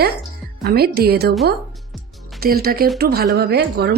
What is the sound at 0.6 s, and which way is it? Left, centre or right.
Speech, right.